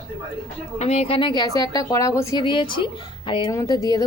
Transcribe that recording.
আমি এখানে গ্যাসে একটা কড়া বসিয়ে দিয়েছি, আর এর মধ্যে দিয়ে দেবো।